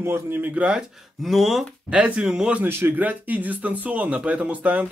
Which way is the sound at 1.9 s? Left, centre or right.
Centre.